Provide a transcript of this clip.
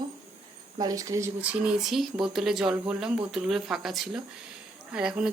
বালিশ টালিশ গুছিয়ে নিয়েছি, বোতলে জল ভরলাম, বোতলগুলো ফাঁকা ছিল। আর এখন।